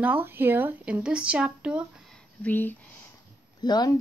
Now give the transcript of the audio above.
Now here in this chapter we learn